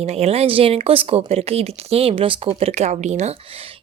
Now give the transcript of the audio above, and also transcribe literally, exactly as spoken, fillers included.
எல்லா இன்ஜினியரிங்க்கும் ஸ்கோப் இருக்குது. இதுக்கு ஏன் இவ்வளோ ஸ்கோப் இருக்குது அப்படின்னா.